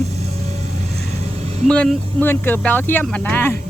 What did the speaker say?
หมื่นเกือบดาวเทียมอ่ะนะ